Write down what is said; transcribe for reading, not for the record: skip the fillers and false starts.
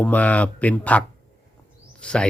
มาเป็นผัก ใส่